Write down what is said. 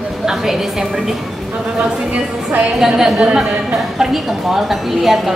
Sampai Desember deh. Sampai vaksinnya selesai. Enggak, gue mah pergi ke mall tapi lihat kalau.